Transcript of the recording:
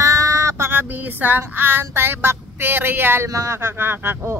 Napakabisang antibacterial mga kakakak.